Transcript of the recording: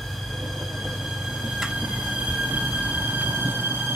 (no speech)